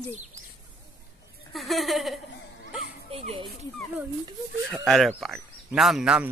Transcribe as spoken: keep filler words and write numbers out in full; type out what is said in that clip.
अरे पागल, नाम नाम।